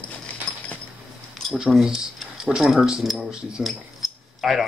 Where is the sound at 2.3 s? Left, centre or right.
Centre.